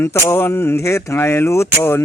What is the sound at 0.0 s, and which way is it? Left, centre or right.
Speech, left.